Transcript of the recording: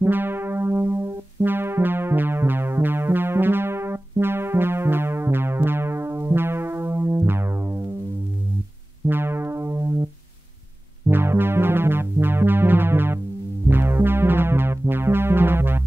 (no speech)